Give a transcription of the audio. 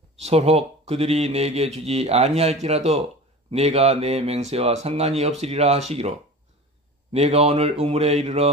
설혹 그들이 내게 주지 아니할지라도 내가 내 맹세와 상관이 없으리라 하시기로 내가 오늘 우물에 이르러.